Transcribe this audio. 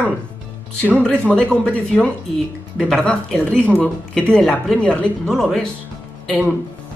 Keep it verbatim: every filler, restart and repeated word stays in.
Sin un ritmo de competición y de verdad el ritmo que tiene la Premier League no lo ves en